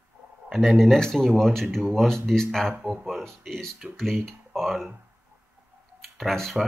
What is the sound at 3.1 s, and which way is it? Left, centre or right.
Speech, centre.